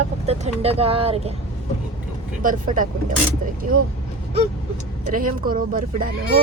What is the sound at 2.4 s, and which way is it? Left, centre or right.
Speech, right.